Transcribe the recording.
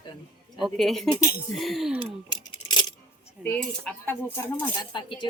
ते आता गोकर्ण म्हणतात, बाकीचे.